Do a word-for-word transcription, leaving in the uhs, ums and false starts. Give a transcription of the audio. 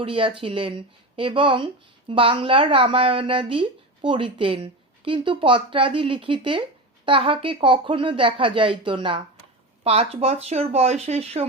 করিয়াছিলেন এবং বাংলার রামায়ণাদি পড়িতেন, কিন্তু পত্রাদি লিখিতে তাহাকে কখনো দেখা যাইত না। পাঁচ বৎসর বয়সের সময়।